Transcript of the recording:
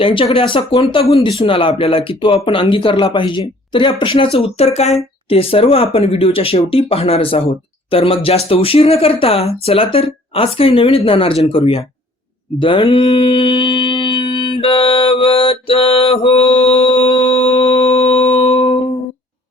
त्यांच्याकडे असा कोणता गुण दिसून आला आपल्याला की तो आपण अंगीकारला पाहिजे? तर या प्रश्नाचं उत्तर काय ते सर्व आपण व्हिडिओच्या शेवटी पाहणारच आहोत. तर मग जास्त उशीर न करता चला तर आज काही नवीन ज्ञानार्जन करूया. दंडवत हो.